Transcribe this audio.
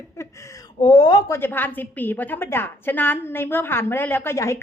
โอ้ กว่าจะผ่าน 10 ปีบ่ธรรมดา ฉะนั้นในเมื่อผ่านมาได้แล้วก็อย่าให้